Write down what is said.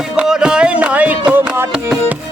গোড়ায় নাই কো মাটি।